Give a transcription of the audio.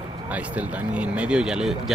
Ahí está el Dani en medio, ya